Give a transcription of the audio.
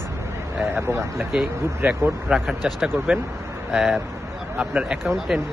এবং আপনাকে good record রাখার চেষ্টা করবেন। আপনার অ্যাকাউন্টেন্ট।